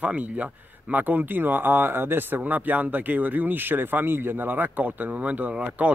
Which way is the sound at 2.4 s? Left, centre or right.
Right.